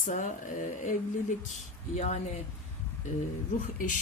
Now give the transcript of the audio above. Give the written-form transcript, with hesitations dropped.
Evlilik yani ruh eşi.